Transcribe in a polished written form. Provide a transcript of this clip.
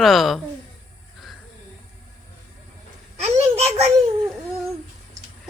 আমি দেখুন।